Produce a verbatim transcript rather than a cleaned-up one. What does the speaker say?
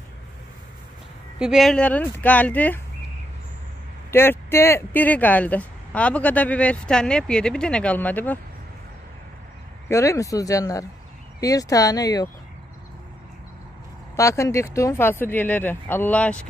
Biberlerin kaldı. Dörtte biri kaldı. Ha bu kadar biber bir tane hep yedi. Bir tane kalmadı bak. Görüyor musunuz canlar? Bir tane yok. Bakın diktiğim fasulyeleri. Allah aşkına.